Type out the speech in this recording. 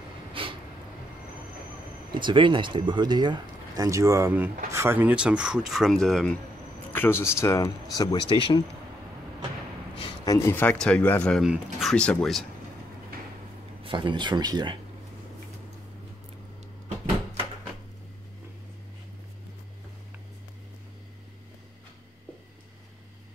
It's a very nice neighborhood here, and you are 5 minutes on foot from the closest subway station. And in fact, you have 3 subways 5 minutes from here.